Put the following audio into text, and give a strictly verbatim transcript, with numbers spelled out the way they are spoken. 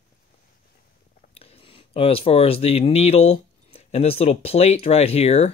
Uh, as far as the needle and this little plate right here.